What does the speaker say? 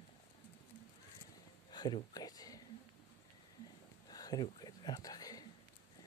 Хрюкает. Хрюкает. А так.